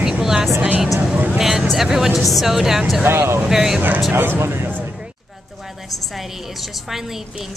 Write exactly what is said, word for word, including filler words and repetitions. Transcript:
People last night, and everyone just so down to earth, very approachable. About the Wildlife Society is just finally being